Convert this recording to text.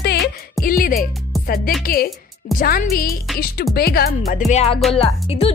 ಇಲ್ಲಿದೆ. ಸದ್ಯಕ್ಕೆ ಜಾನ್ವಿ ಇಷ್ಟು ಬೇಗ ಮದುವೆ ಆಗೋಲ್ಲ. ಇದು.